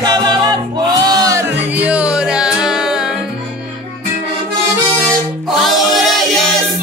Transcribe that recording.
Acababa por llorar. Ahora ya es.